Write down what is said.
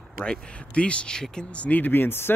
Right? These chickens need to be inseminated.